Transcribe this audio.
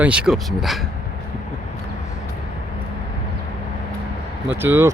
시끄럽습니다. 한번 쭉.